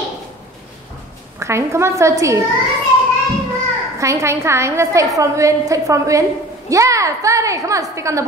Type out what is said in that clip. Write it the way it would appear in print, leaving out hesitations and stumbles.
Khánh, come on, 30. Khánh, Khánh, Khánh, let's take from Uyên, take from Uyên. Yeah, 30. Come on, stick on the